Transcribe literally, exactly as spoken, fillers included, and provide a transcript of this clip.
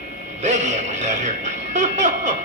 Big hammers out here.